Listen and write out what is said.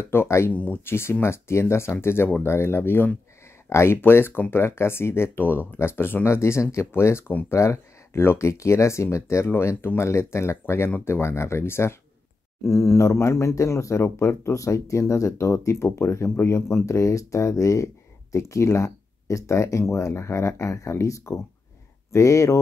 Hay muchísimas tiendas antes de abordar el avión. Ahí puedes comprar casi de todo. Las personas dicen que puedes comprar lo que quieras y meterlo en tu maleta, en la cual ya no te van a revisar. Normalmente en los aeropuertos hay tiendas de todo tipo. Por ejemplo, yo encontré esta de tequila. Está en Guadalajara, Jalisco. Pero